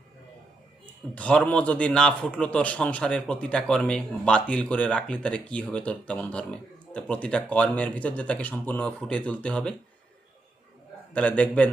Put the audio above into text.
ধর্ম যদি না ফুটলো তোর সংসারের প্রতিটা কর্মে, বাতিল করে রাখলি তারে কি হবে তোর তেমন ধর্মে। তো প্রতিটা কর্মের ভিতর দিয়ে তাকে সম্পূর্ণভাবে ফুটিয়ে তুলতে হবে। তাহলে দেখবেন।